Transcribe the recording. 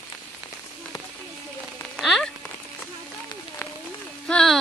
आ? हाँ।